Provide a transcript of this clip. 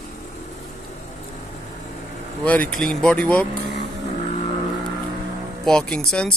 Very clean bodywork, parking sensor.